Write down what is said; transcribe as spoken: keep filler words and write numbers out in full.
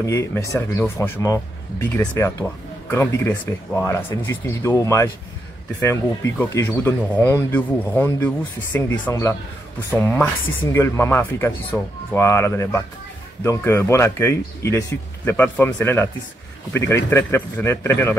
Mais Serge Beynaud, franchement, big respect à toi. Grand big respect. Voilà, c'est juste une vidéo hommage. Je te fais un gros big up et je vous donne rendez-vous, rendez-vous ce cinq décembre là pour son maxi single Mama Africa qui sort. Voilà, dans les bacs. Donc, euh, bon accueil. Il est sur toutes les plateformes, c'est l'un artiste coupé décalé très très professionnel, très bien organisé.